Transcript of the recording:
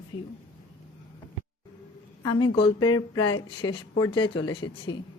You. আমি গল্পের প্রায় শেষ পর্যায়ে চলে এসেছি।